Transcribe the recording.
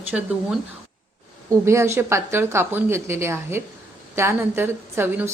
धुवून उभे असे पातळ कापून घेतलेले आहेत. त्यानंतर चवीनुसार.